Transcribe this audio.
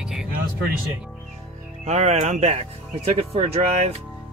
That was pretty shaky. All right, I'm back. We took it for a drive.